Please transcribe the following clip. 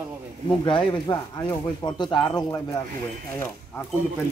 Munggahe wis, Pak. Ayo wis padha tarung lek mbek aku wis. Ayo, aku yo ben.